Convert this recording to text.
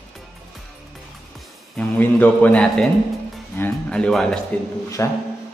Yung window po natin, yan, aliwalas din po siya.